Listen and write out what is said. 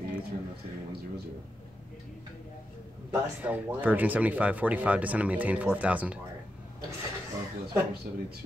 Turn left heading 100. Bust a one. Virgin 7545, descend and maintain 4,000. Southwest 472.